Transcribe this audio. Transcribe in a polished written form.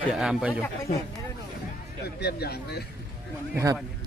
เสียอามไปอยู่ เปลี่ยนอย่างเลย นะครับ